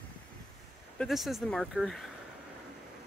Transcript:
But this is the marker.